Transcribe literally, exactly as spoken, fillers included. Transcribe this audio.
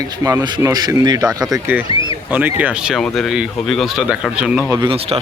মানুষ নরসিংদী, ঢাকা থেকে অনেকে আসছে আমাদের এই হবিগঞ্জটা দেখার জন্য। হবিগঞ্জটা।